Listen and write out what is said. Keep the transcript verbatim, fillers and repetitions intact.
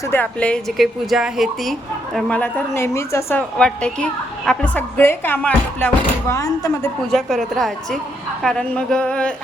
असू दे आपले जी काही पूजा आहे ती. मला तर नेहमीच असं वाटतं की आपले सगळे कामं आटोपल्यावर निवांतमध्ये पूजा करत राहायची, कारण मग.